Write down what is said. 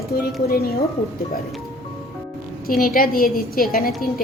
তৈরি করে নিয়েও পড়তে পারে। চিনিটা দিয়ে দিচ্ছি, এখানে 3।